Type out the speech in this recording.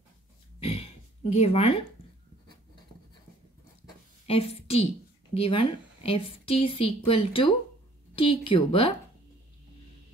Given Ft is equal to t cube.